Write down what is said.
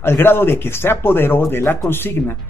al grado de que se apoderó de la consigna.